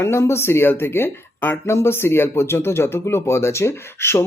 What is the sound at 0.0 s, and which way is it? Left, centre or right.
Speech, left.